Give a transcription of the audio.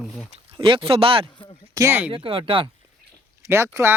112 ક્યાં આવી? 18. 100.